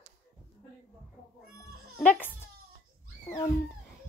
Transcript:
Next.